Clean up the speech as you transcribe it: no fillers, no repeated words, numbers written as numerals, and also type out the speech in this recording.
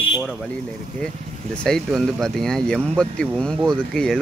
போகிற வழியில் இருக்குது. இந்த சைட் வந்து பார்த்திங்கன்னா 89க்கு.